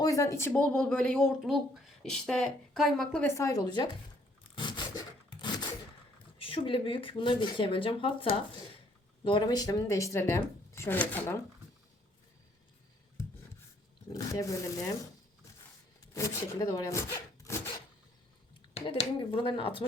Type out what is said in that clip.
O yüzden içi bol bol böyle yoğurtlu, işte kaymaklı vesaire olacak. Şu bile büyük. Bunları da ikiye böleceğim. Hatta doğrama işlemini değiştirelim. Şöyle yapalım. Bunu ikiye bölelim. Ve bu şekilde doğrayalım. Yine dediğim gibi buralarını atmak